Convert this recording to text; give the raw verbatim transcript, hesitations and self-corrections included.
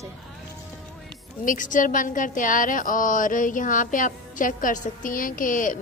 Mixture बनकर तैयार है और यहाँ पे आप चेक कर सकती हैं कि।